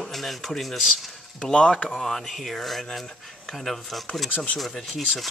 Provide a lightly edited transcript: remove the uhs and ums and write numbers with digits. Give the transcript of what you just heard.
And then putting this block on here and then kind of putting some sort of adhesive.